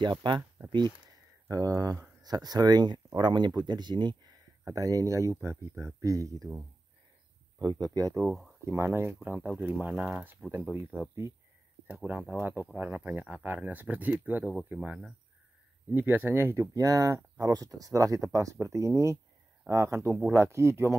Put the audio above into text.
Apa, tapi sering orang menyebutnya di sini katanya ini kayu babi-babi gitu. Babi-babi atau gimana ya, kurang tahu dari mana sebutan babi-babi, saya kurang tahu, atau karena banyak akarnya seperti itu atau bagaimana. Ini biasanya hidupnya kalau setelah ditebang seperti ini akan tumbuh lagi, dia.